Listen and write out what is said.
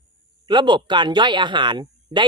ระบบการย่อยอาหารได้